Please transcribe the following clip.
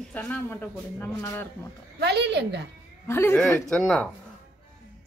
சன்னா மட்டும் போடு, நம்ம நல்லா இருக்க மாட்டோம். வழியில் எங்க? ஏய் சின்ன.